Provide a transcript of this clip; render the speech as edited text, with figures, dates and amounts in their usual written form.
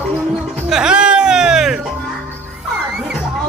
हे!